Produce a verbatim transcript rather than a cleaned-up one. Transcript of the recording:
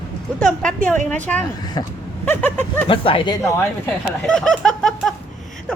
อุ๊ยเติมแป๊บเดียวเองนะช่าง มันใส่ได้น้อยไม่ใช่อะไรหรอก